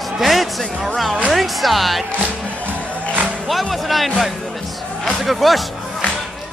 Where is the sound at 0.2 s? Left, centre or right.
Centre.